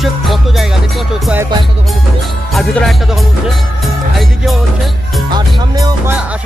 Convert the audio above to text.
কত জায়গা দেখতে পাচ্ছ, কয়েকটা দোকান হচ্ছে, আর ভিতরে একটা দোকান হচ্ছে, আর এদিকেও হচ্ছে, আর সামনেও।